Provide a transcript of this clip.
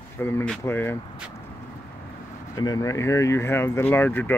for them to play in. And then right here you have the larger